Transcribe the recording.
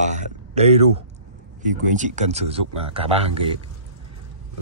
Đầy đủ khi quý anh chị cần sử dụng cả ba hàng ghế.